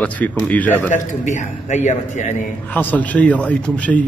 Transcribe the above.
فيكم إيجابا؟ تأثرتم بها، غيرت يعني، حصل شيء، رأيتم شيء.